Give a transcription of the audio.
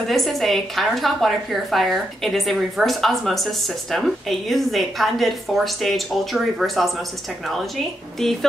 This is a countertop water purifier. It is a reverse osmosis system. It uses a patented 4-stage ultra reverse osmosis technology. The